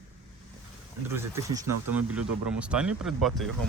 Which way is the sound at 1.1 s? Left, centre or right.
Centre.